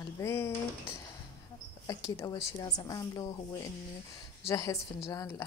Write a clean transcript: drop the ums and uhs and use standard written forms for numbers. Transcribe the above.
البيت. أكيد أول شي لازم أعمله هو إني جهز فنجان القهوة.